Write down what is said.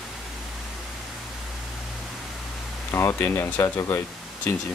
然后点两下就可以进行。